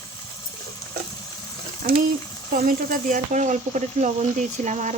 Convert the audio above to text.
আমি টমেটোটা দেওয়ার পরে অল্প করে একটু লবণ দিয়েছিলাম, আর